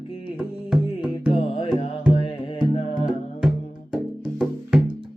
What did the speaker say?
কি দয়া হয় না?